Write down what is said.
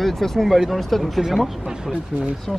De toute façon, on va aller dans le stade, donc suivez-moi. Si on